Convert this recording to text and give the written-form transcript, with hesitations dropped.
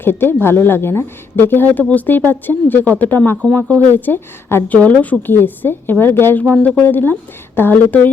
খেতে ভালো লাগে না। দেখে হয়তো বুঝতেই পাচ্ছেন যে কতটা মাখো মাখো হয়েছে আর জলও শুকিয়ে এসছে। এবার গ্যাস বন্ধ করে দিলাম। তাহলে তৈরি।